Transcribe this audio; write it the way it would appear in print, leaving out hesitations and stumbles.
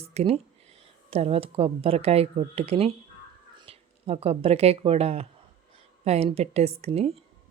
తర్వాత కొబ్బరికాయ కొట్టుకుని ఆ కొబ్బరికాయ కూడా పైన పెట్టేసుకుని.